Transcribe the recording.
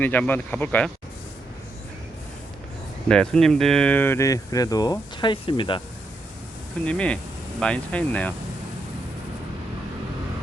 이제 한번 가볼까요? 네, 손님들이 그래도 차 있습니다. 손님이 많이 차 있네요.